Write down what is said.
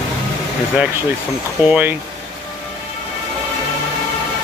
There's actually some koi.